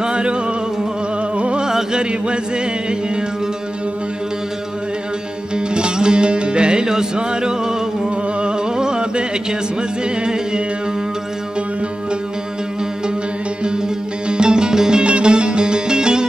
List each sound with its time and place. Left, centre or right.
0.0 s music: right
1.7 s chant: centre
5.7 s music: right
14.3 s music: right